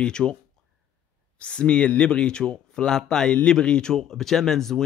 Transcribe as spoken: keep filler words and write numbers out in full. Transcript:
بغيتو، في السمية اللي بغيتو، في la taille اللي بغيتو، بثمن زوين.